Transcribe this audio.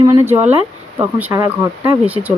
পরিমাণে জল হয় তখন সারা ঘরটা ভেসে চলে।